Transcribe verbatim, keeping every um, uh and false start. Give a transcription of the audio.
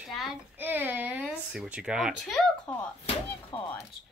That is. Let's see what you got. Oh, two cards. Three cards.